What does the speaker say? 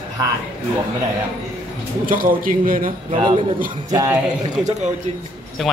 พลาดหลวมไปหน่อยครับ คู่ชกเอาจริงเลยนะเราเล่นไปก่อน ใช่ คู่ชกเอาจริง จังหวะ